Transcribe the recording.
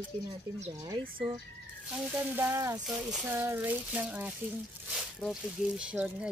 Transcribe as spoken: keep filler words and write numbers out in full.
Natin guys. So, ang ganda. So, isa rate ng aking propagation.